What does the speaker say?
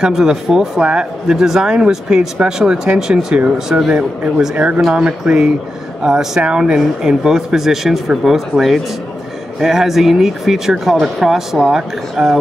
Comes with a full flat. The design was paid special attention to so that it was ergonomically sound in both positions for both blades. It has a unique feature called a crosslock.